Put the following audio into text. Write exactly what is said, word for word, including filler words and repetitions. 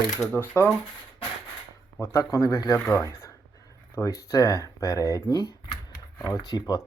Вже достав. Отак вони виглядають. Тобто це передні, оці.